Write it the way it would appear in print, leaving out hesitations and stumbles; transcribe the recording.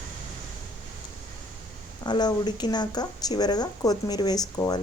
అలా ఉడికినాక చివరగా కొత్తిమీర వేసుకోవాలి.